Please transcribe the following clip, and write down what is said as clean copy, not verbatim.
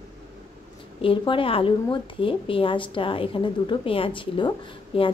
এরপরে আলুর মধ্যে পেঁয়াজটা, এখানে দুটো পেঁয়াজ ছিল, পেঁয়াজ।